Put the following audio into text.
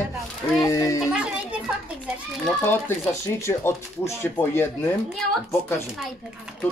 Może najpierw od tych zacznijmy. No to od tych zacznijcie, otwórzcie po jednym. Nie od Pokażę. tych najpierw.